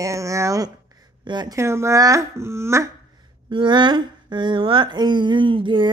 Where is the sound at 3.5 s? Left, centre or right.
Right.